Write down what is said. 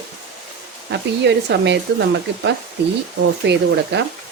അപ്പോൾ ഈ ഒരു സമയത്ത് നമുക്കിപ്പോൾ തീ ഓഫ് ചെയ്ത് കൊടുക്കാം.